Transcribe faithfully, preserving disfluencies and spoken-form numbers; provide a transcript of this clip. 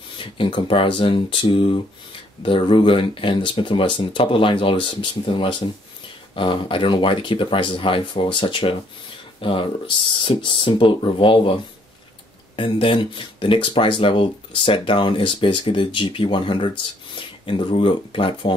in comparison to the Ruger and, and the Smith and Wesson. The top of the line is always Smith and Wesson. Uh, I don't know why they keep the prices high for such a uh, sim simple revolver. And then the next price level set down is basically the G P one hundreds in the Ruger platform.